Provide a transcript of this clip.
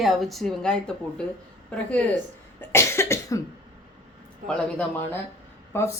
அவிச்சு வெங்காயத்தை போட்டு பிறகு பலவிதமான பஃப்ஸ்.